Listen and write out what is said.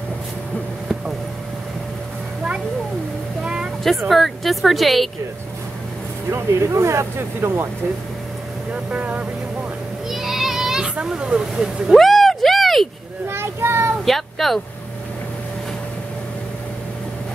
Oh. Why do you need that? Just for Jake. You don't need it. You don't have to if you don't want to. Get up there however you want. Yeah. Some of the little kids are Woo, Jake! Can I go? Yep, go.